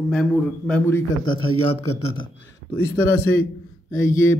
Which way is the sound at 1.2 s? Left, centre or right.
Left.